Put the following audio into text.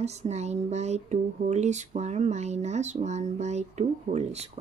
9 by 2 whole square minus 1 by 2 whole square.